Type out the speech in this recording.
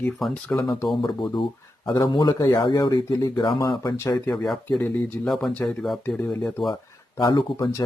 Funds ಗಳನ್ನ ತಗೊಂಡ್ಬರ್ಬೋದು, ಅದರ ಮೂಲಕ ಯಾವ್ಯಾವ ರೀತಿಯಲ್ಲಿ ಗ್ರಾಮ ಪಂಚಾಯಿತಿಯ ವ್ಯಾಪ್ತಿಯಡಿಯಲ್ಲಿ, ಜಿಲ್ಲಾ ಪಂಚಾಯತ್ ವ್ಯಾಪ್ತಿಯಡಿಯಲ್ಲಿ ಅಥವಾ ತಾಲೂಕು ಪಂಚಾಯತ್.